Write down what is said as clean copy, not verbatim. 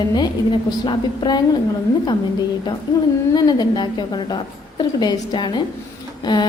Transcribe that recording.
തന്നെ ഇതിനെക്കുറിച്ചുള്ള അഭിപ്രായങ്ങൾ നിങ്ങളൊന്ന് കമൻറ്റ് ചെയ്യട്ടോ. നിങ്ങൾ ഇന്ന് തന്നെ ഇത് ഉണ്ടാക്കി നോക്കണം കേട്ടോ, അത്രയ്ക്ക് ടേസ്റ്റാണ്.